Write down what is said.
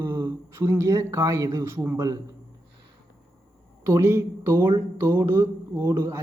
சுருங்கிய காய் எது? சூம்பல். தொலி, தோல், தோடு, ஓடு.